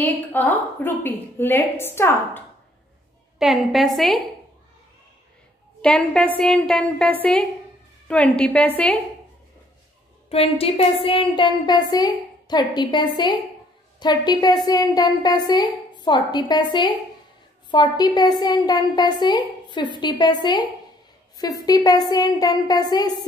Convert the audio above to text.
Make a rupee. Let's start. 10 paise, 10 paise and 10 paise, 20 paise, 20 paise and 10 paise, 30 paise, 30 paise and 10 paise, 40 paise, 40 paise and 10 paise, 50 paise, 50 paise and 10 paise,